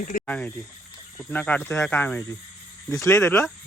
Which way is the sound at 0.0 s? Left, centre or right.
Left.